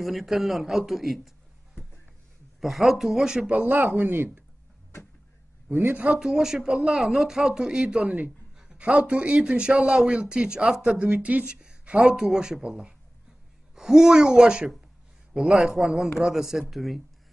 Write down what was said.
Even you can learn how to eat. But how to worship Allah we need. We need how to worship Allah, not how to eat only. How to eat, inshallah, we'll teach after we teach how to worship Allah. Who you worship. Wallahi, ikhwan, one brother said to me,